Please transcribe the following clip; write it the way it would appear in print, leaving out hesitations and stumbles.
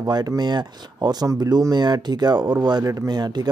White में है और सम ब्लू में है, ठीक है, और वायलेट में है, ठीक है।